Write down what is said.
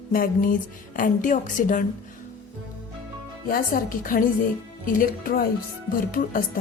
Manganese, antioxidant यासारखी खनिजे, इलेक्ट्रॉइट्स भरपूर असतात.